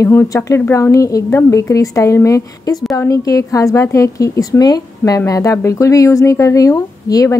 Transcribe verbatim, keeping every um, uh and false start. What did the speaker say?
हूँ chocolate brownie एकदम bakery style में। इस ब्राउनी की एक खास बात है कि इसमें मैं मैदा बिल्कुल भी यूज़ नहीं कर रही हूँ। ये बन।